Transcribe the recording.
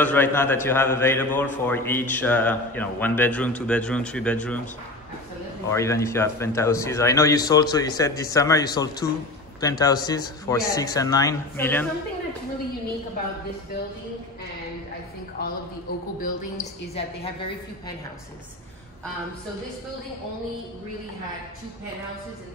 Right now that you have available for each, one bedroom, two bedroom, three bedrooms, Absolutely. Or even if you have penthouses. I know you sold, so you said this summer you sold two penthouses for 6 and 9 million. So something that's really unique about this building, and I think all of the Oco buildings, is that they have very few penthouses. So this building only really had two penthouses in